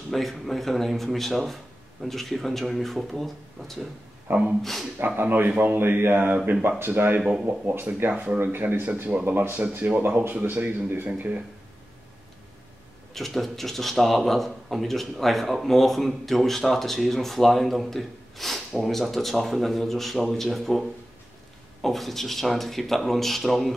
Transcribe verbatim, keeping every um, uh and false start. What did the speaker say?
Make, make a name for myself and just keep enjoying my football. That's it. Um, I, I know you've only uh, been back today, but what, what's the gaffer and Kenny said to you, what the lads said to you, what the hopes for the season, do you think here? Just to, just to start well, and we just, like at Morecambe, they always start the season flying, don't they? Always at the top, and then they'll just slowly drift, but hopefully just trying to keep that run strong.